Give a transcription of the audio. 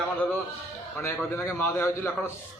আমার ধরো মানে কয়েকদিন আগে মা দেওয়া হয়েছিল, এখনও।